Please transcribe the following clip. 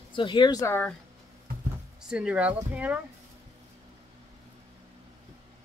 So here's our Cinderella panel.